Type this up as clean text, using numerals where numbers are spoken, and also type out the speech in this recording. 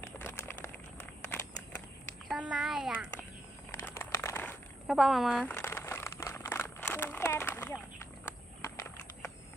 什么呀？要帮忙吗？应该不用。